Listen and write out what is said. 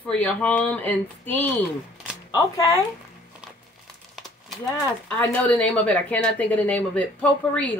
For your home and steam. Okay. Yes, I know the name of it. I cannot think of the name of it. Potpourri.